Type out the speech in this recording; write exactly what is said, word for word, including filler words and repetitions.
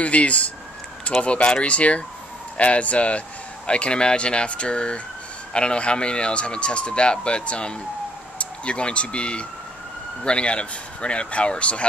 These twelve volt batteries here, as uh, I can imagine after, I don't know how many nails, haven't tested that, but um, you're going to be running out of running out of power. So.